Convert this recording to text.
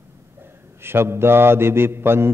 शब्दादिभिः।